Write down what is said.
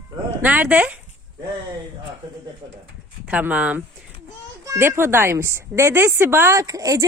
Nerede? Hey, arkada depoda. Tamam. Depodaymış. Dedesi bak Ece.